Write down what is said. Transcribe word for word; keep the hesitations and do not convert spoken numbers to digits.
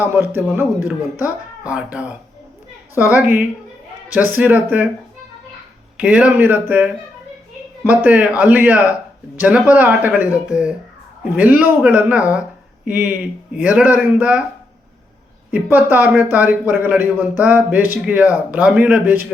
ಸಾಮರ್ಥ್ಯವನ್ನು ಹೊಂದಿರುವಂಥ ಆಟ. ಸೊ ಹಾಗಾಗಿ ಚೆಸ್ ಇರತ್ತೆ, ಕೇರಮ್ ಇರತ್ತೆ, ಮತ್ತು ಅಲ್ಲಿಯ ಜನಪದ ಆಟಗಳಿರತ್ತೆ. ಇವೆಲ್ಲವುಗಳನ್ನು ಈ ಎರಡರಿಂದ ಇಪ್ಪತ್ತಾರನೇ ತಾರೀಕುವರೆಗೆ ನಡೆಯುವಂಥ ಬೇಸಿಗೆಯ ಗ್ರಾಮೀಣ ಬೇಸಿಗೆ.